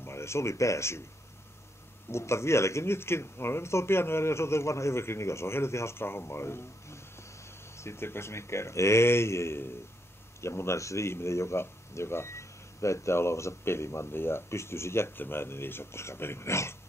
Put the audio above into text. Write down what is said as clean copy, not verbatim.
Ja se oli pääsyy. Mutta vieläkin nytkin, no, tuo piano ja se on tuo vanha Evergreen, se on helvetin hauskaa hommaa. Sitten ei pääse mihinkään. Ei, ei, ei. Ja mun se ihminen, joka väittää olevansa pelimanni ja pystyy sen jättämään, niin ei se ole koskaan pelimanni ollut.